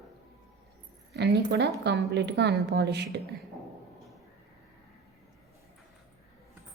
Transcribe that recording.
అన్నీ కూడా కంప్లీట్గా అన్పాలిష్డ్.